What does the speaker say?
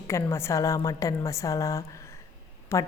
Chicken masala, mutton masala.